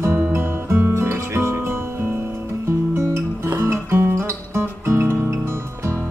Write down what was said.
Sí.